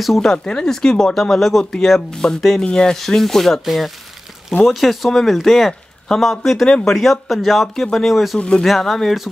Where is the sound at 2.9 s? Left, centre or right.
Centre.